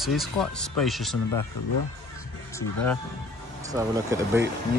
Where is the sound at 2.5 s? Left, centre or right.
Centre.